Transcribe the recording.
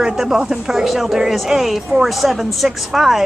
At the Baldwin Park Shelter is A4765.